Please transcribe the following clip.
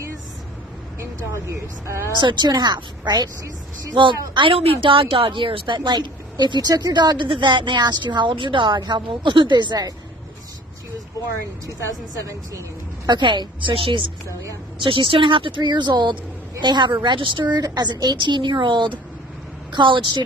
She's in dog years. So 2.5, right? She's well, I don't mean dog dog years, but like if you took your dog to the vet and they asked you how old's your dog, how old would they say? She was born 2017. Okay, so she's 2.5 to 3 years old. Yeah. They have her registered as an 18-year-old college student.